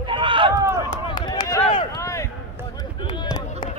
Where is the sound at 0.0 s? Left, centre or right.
Centre.